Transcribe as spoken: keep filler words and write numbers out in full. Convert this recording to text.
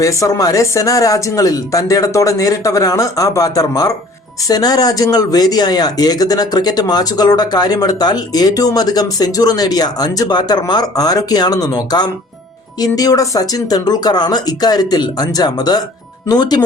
പേസർമാരെ സെനാ രാജ്യങ്ങളിൽ തന്റേടത്തോടെ നേരിട്ടവരാണ് ആ ബാറ്റർമാർ. സെനാ രാജ്യങ്ങൾ വേദിയായ ഏകദിന ക്രിക്കറ്റ് മാച്ചുകളുടെ കാര്യമെടുത്താൽ ഏറ്റവുമധികം സെഞ്ചുറി നേടിയ അഞ്ച് ബാറ്റർമാർ ആരൊക്കെയാണെന്ന് നോക്കാം. ഇന്ത്യയുടെ സച്ചിൻ തെണ്ടുൽക്കറാണ് ഇക്കാര്യത്തിൽ അഞ്ചാമത്. നൂറ്റി.